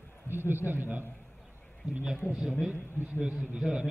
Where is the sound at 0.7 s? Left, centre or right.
Right.